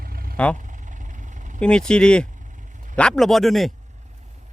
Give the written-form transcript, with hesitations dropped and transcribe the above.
เอา ไม่มีซีดี รับระบอดูนี่